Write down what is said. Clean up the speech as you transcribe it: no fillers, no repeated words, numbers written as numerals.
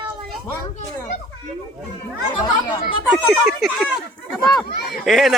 ए.